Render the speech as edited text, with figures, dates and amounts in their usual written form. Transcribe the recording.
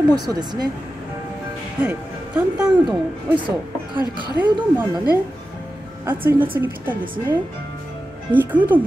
も美味しそうですね。はい、担々うどん美味しそう。カレーうどんもあんだね。暑い夏にぴったりですね。肉うどんも。